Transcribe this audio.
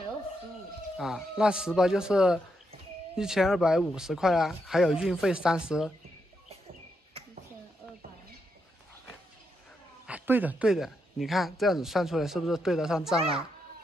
25。啊，那10包就是1250块啊，还有运费30。 1200。啊，对的对的，你看这样子算出来是不是对得上账啦？